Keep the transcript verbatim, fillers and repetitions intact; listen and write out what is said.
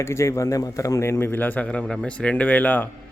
జై, వందే మాతరం. నేను మీ విలాసాగరం రమేష్. రెండు వేల.